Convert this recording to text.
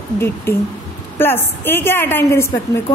dt plus a क्या है time के रिस्पेक्ट में?